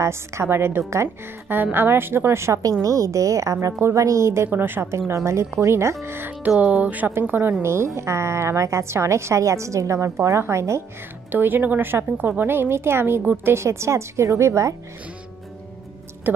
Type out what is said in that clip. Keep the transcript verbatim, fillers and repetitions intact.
Plus খাবারের দোকান। আমার আসলে কোনো শপিং নেই ঈদে, আমরা কোরবানি ঈদে কোনো শপিং নর্মালি করি না, তো শপিং কোনো নেই। আর আমার কাছে অনেক শাড়ি আছে যেগুলো আমার পরা হয় নাই, তো ওই জন্য কোনো শপিং করবো না। এমনিতে আমি ঘুরতে এসেছি, আজকে রবিবার। তো।